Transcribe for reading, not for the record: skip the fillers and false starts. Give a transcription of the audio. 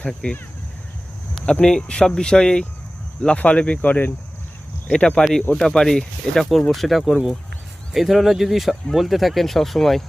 থাকে, আপনি সব বিষয়েই লাফালাফি করেন, এটা পারি ওটা পারি, এটা করব সেটা করব, এই ধরনের যদি বলতে থাকেন সব সময়।